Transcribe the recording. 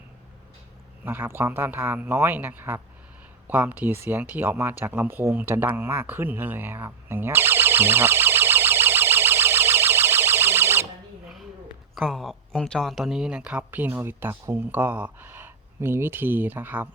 นะครับ ความต้านทานน้อยนะครับ ความถี่เสียงที่ออกมาจากลำโพงจะดังมากขึ้นเลยนะครับ อย่างเงี้ยเห็นไหมครับ ก็วงจรตัวนี้นะครับ พี่โนบิตะคุงก็ มีวิธีนะครับ